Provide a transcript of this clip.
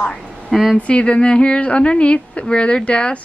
And then see, then here's underneath where their desk.